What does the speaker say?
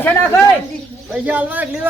પૈસા નાખો. પૈસા હાલવા એક લેવા.